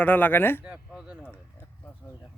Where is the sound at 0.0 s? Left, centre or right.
Left.